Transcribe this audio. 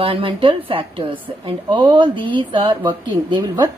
Environmental factors, and all these are working. They will work.